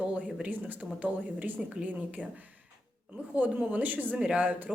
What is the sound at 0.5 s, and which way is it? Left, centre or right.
Speech, right.